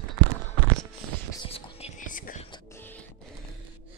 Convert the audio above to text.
Se esconder nesse canto aqui.